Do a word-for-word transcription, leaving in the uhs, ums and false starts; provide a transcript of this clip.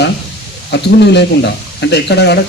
అతుకులు లేకుండా, అంటే ఎక్కడ.